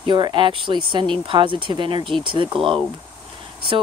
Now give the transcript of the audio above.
You're actually sending positive energy to the globe. So